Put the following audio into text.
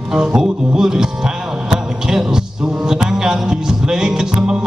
Oh, the wood is piled by the kettle stove, and I got these blankets that my